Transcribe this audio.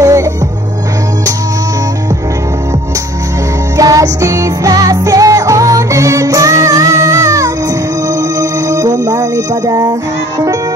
Každý z nás je unikát. Pomaly padá.